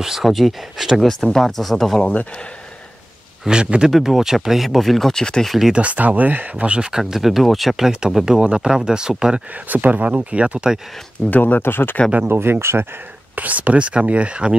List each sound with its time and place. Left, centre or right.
0.0 s speech: centre
1.0 s speech: centre
3.4 s speech: centre
5.8 s speech: right
6.8 s speech: centre
8.4 s speech: centre
9.7 s speech: right
11.2 s speech: left
12.3 s speech: right
13.4 s speech: right